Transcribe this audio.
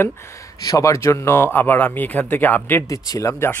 সবার জন্য আবার আমি এখান থেকে আপডেট দিচ্ছিলাম যে।